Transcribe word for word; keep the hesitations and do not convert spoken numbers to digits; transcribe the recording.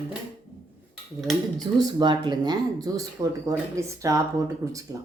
இது வந்து juice பாட்டிலுங்க. Juice போட்டு கூட இப்படி ஸ்ட்ரா போட்டு குடிச்சிக்கலாம்.